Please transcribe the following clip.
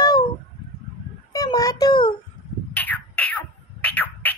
ए मातू।